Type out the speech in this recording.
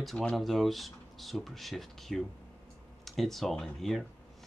One of those, SuperShift Q. It's all in here.